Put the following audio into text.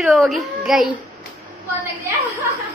होगी गई।